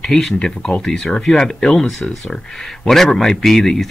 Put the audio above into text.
Difficulties, or if you have illnesses or whatever it might be that you